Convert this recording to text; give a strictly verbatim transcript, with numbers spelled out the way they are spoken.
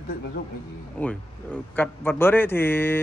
Tự nó rụng. Ui, cắt vặt bớt ấy thì.